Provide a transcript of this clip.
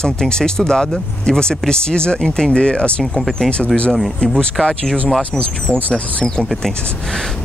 Tem que ser estudada e você precisa entender as 5 competências do exame e buscar atingir os máximos de pontos nessas 5 competências.